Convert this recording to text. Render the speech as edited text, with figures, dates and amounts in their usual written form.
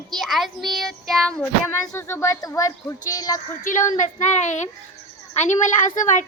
की आज मी त्या मोठ्या माणसासोबत वर खुर्चीला खुर्ची लावून बसणार आहे आणि मला असं वाट.